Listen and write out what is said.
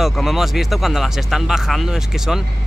Como hemos visto, cuando las están bajando es que son